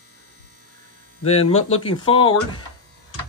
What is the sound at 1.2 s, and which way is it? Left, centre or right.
Speech, centre.